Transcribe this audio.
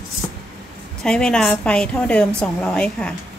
ใช้เวลาไฟเท่าเดิม 200 ค่ะ